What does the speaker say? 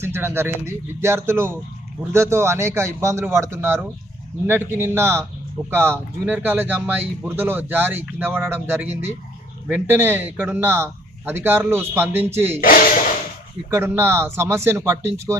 సందర్శించడం జరిగింది. విద్యార్థులు బురదతో అనేక ఇబ్బందులు పడుతున్నారు. నిన్నటికి నిన్న ఒక జూనియర్ కాలేజ్ అమ్మాయి బురదలో జారి కింద పడడం జరిగింది. వెంటనే ఇక్కడున్న అధికారులు స్పందించి ఇక్కడున్న సమస్యను పట్టించుకొని.